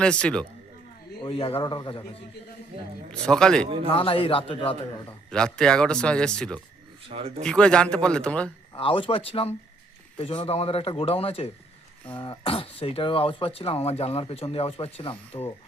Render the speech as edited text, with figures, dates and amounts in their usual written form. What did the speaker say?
এসেছিল? ওই 11টার কাছাকাছি। সকালে? না না, এই রাতে, রাত 11টা। রাত্রে 11টার সময় এসেছিল। কি করে জানতে পারলে তোমরা? আওয়াজ পাচ্ছিলাম, পেছনে তো আমাদের একটা গোডাউন আছে, সেইটারও আওয়াজ পাচ্ছিলাম, আমার জানলার পেছন দিয়ে আওয়াজ পাচ্ছিলাম। তো।